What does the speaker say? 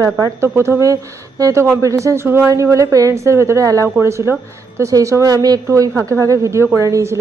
ব্যাপার। তো প্রথমে তো কম্পিটিশান শুরু হয়নি বলে পেরেন্টসদের ভেতরে অ্যালাউ করেছিল, তো সেই সময় আমি একটু ওই ফাঁকে ফাঁকে ভিডিও করে নিয়েছিলাম।